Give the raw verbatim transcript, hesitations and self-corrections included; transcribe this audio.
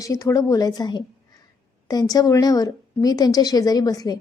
थोडं बोलायचं आहे. त्यांच्या बोलण्यावर मी त्यांच्या शेजारी बसले.